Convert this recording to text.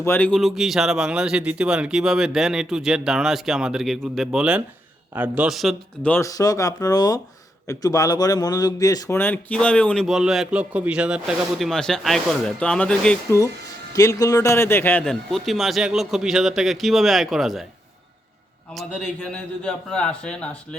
সুপারিগুলো কি সারা বাংলাদেশে দিতে পারেন, কিভাবে দেন, একটু জেড ধারণা আজকে আমাদেরকে একটু বলেন। আর দর্শক দর্শক আপনারাও একটু ভালো করে মনোযোগ দিয়ে শোনেন কিভাবে উনি বললো 1,20,000 টাকা প্রতি মাসে আয় করা যায়। তো আমাদেরকে একটু ক্যালকুলেটারে দেখায় দেন প্রতি মাসে 1,20,000 টাকা কিভাবে আয় করা যায়। আমাদের এখানে যদি আপনারা আসেন, আসলে।